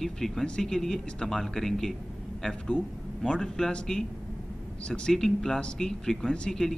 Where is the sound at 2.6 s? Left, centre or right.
Centre.